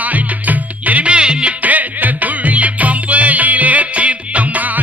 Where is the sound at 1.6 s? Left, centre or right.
Right.